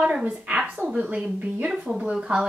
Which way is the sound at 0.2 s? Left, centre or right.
Centre.